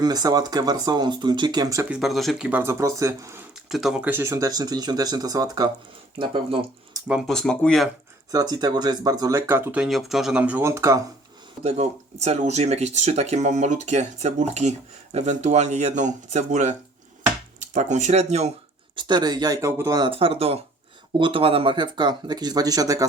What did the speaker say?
Sałatkę warsową z tuńczykiem. Przepis bardzo szybki, bardzo prosty. Czy to w okresie świątecznym, czy nieświątecznym, ta sałatka na pewno Wam posmakuje. Z racji tego, że jest bardzo lekka, tutaj nie obciąża nam żołądka. Do tego celu użyjemy jakieś trzy takie malutkie cebulki, ewentualnie jedną cebulę taką średnią, 4 jajka ugotowane na twardo, ugotowana marchewka, jakieś 20 deka.